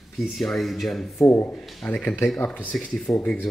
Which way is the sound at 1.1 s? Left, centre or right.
Left.